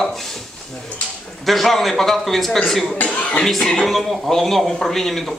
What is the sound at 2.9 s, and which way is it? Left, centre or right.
Speech, left.